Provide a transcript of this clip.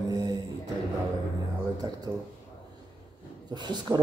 Nie? I tak dalej, nie? Ale tak to wszystko.